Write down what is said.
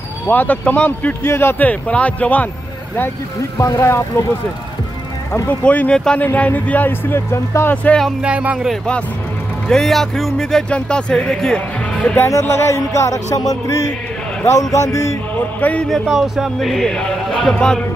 वहाँ तक तमाम ट्वीट किए जाते हैं, पर आज जवान न्याय की भीख मांग रहा है आप लोगों से। हमको कोई नेता ने न्याय नहीं दिया, इसलिए जनता से हम न्याय मांग रहे हैं। बस यही आखिरी उम्मीद है जनता से। देखिए ये बैनर लगा है इनका, रक्षा मंत्री राहुल गांधी और कई नेताओं से हमने मिले, उसके बाद।